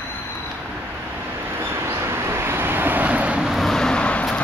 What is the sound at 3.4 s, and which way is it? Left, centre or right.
Vehicle, centre.